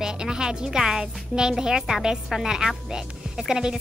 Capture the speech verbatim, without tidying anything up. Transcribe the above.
And I had you guys name the hairstyle based from that alphabet. It's gonna be